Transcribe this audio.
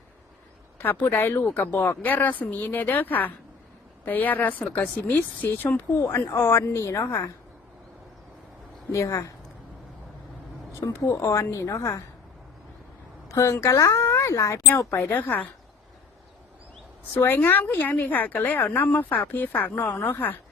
ถ้าผู้ใดรู้ก็บอกยายรัศมีแหน่เด้อค่ะ แต่ยายรัศมีก็สิมีสีชมพูอ่อนๆ นี่เนาะค่ะ นี่ค่ะ ชมพูอ่อนนี่เนาะค่ะ เผิ้งก็หลายหลายแนวไปเด้อค่ะ สวยงามคือหยังนี่ค่ะ ก็เลยเอานำมาฝากพี่ฝากน้องเนาะค่ะ